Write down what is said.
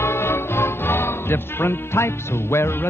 Different types who wear a